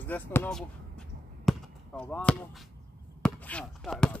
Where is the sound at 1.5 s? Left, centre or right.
Centre.